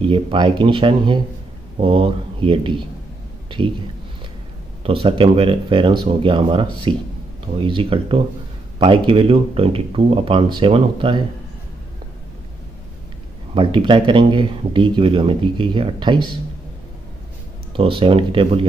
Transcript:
ये पाई की निशानी है और ये डी, ठीक है। तो सरकमफेरेंस हो गया हमारा सी। तो is equal to पाई की वैल्यू 22/7 होता है, मल्टीप्लाई करेंगे, डी की वैल्यू हमें दी गई है 28, तो 7 की टेबल।